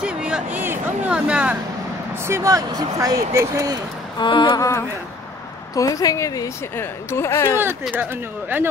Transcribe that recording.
12월 2일 음력하면 10월 24일 내 생일. 음력으로 하면. 동생 생일이 10월 달이다 음력으로.